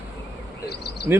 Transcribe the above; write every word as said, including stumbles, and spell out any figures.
Nínú.